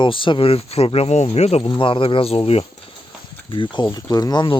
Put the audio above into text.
Olsa böyle bir problem olmuyor da bunlarda biraz oluyor. Büyük olduklarından dolayı.